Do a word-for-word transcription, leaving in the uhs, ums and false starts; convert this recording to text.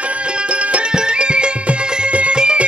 (no speech)